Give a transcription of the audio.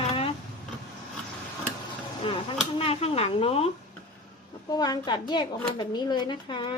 ทั้งข้างหน้าข้างหลังเนาะ แล้วก็วางตัดแยกออกมาแบบนี้เลยนะคะ